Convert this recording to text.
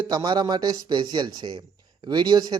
તમારા માટે સ્પેશિયલ છે. વિડીયો છે.